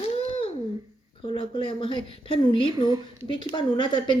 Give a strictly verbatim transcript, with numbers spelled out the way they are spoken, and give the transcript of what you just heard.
งเขาเราก็เลยเอามาให้ ถ้าหนูรีบหนูพี่คิดว่าหนูน่าจะเป็น